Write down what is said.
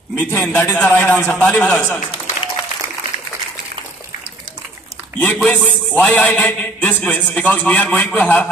Methane, that is the right answer. ताली बजाओ। ये quiz, why I did this quiz? Because we are going to have